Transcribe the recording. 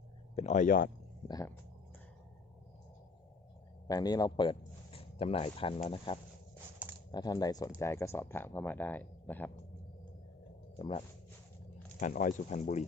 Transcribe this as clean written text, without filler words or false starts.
เป็นอ้อยยอดนะครับ แปลงนี้เราเปิด จำหน่ายพันธุ์แล้วนะครับ ถ้าท่านใดสนใจก็สอบถามเข้ามาได้นะครับ สำหรับ พันธุ์อ้อยสุพรรณบุรี